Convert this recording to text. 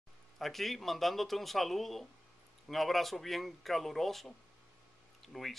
Aquí mandándote un saludo, un abrazo bien caluroso, Luis.